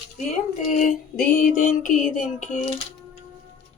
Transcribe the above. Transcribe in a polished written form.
ఏంటి దేనికి దేనికి?